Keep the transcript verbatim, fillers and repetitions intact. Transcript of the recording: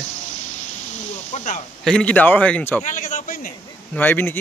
সেইখিনি কি ডাৱৰ হয়? সেইখিনি চব নোৱাৰিবি নেকি?